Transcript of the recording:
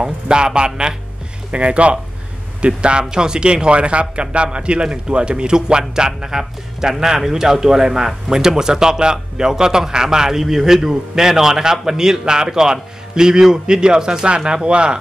ดาบันนะ ยังไงก็ ติดตามช่องซีเก้งทอยนะครับกันดั้มอาทิตย์ละ1ตัวจะมีทุกวันจันทร์นะครับ จันทร์หน้าไม่รู้จะเอาตัวอะไรมา เหมือนจะหมดสต็อกแล้ว เดี๋ยวก็ต้องหามารีวิวให้ดูแน่นอนนะครับ วันนี้ลาไปก่อนรีวิวนิดเดียวสั้นๆนะ เพราะว่า